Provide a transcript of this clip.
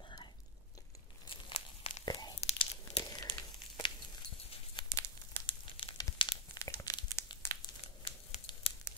Okay.